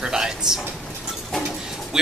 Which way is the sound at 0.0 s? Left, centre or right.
Centre.